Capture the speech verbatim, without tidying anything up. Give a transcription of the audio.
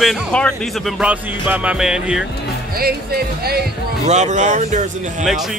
Been part. These have been brought to you by my man here, Hey, he said his age wrong. Robert Arender's in the house. Make sure you.